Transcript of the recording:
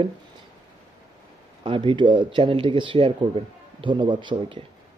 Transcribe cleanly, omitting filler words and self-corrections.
আর video চ্যানেলটিকে share করবেন। ধন্যবাদ সবাইকে।